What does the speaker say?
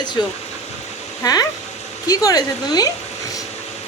হ্যাঁ, কি করেছো তুমি?